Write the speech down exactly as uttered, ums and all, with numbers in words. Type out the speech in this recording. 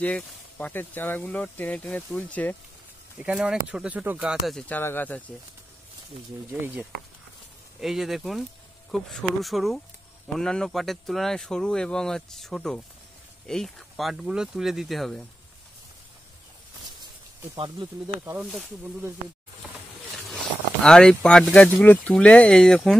যে পাটের চারাগুলো টেনে টেনে তুলছে, এখানে অনেক ছোট ছোট গাছ আছে, চারা গাছ আছে। এই যে এই যে এই যে এই যে দেখুন, খুব সরু সরু, অন্যান্য পাটের তুলনায় সরু এবং ছোট। এই পাটগুলো তুলে দিতে হবে। এই পাটগুলো তুলে দেওয়ার কারণটা একটু বন্ধুদেরকে। আর এই পাট গাছগুলো তুলে এই দেখুন।